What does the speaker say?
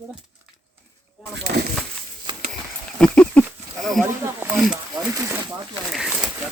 வலிக்கு.